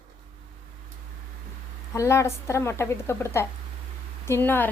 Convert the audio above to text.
ಅಲ್ಲಾಡಿಸ್ತಾರೆ ಮೊಟ್ಟೆ ಬಿದ್ಕೊಬಿಡ್ತೆ. ತಿನ್ನೋ.